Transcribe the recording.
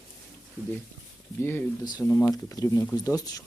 Туди бігають до свиноматки, потрібно якусь досточку.